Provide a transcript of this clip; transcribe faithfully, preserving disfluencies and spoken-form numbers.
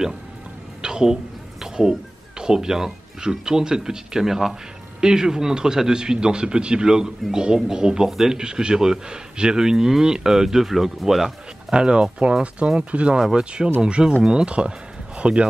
Bien. Trop, trop, trop bien. Je tourne cette petite caméra et je vous montre ça de suite dans ce petit vlog gros gros bordel, puisque j'ai re, j'ai réuni euh, deux vlogs, voilà. Alors pour l'instant tout est dans la voiture, donc je vous montre. Regardez.